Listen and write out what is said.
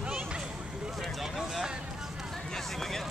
Swing it.